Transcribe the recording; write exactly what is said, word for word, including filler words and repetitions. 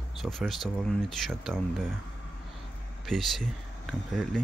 So first of all, we need to shut down the P C completely.